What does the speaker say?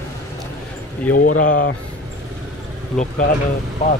E ora locală 4.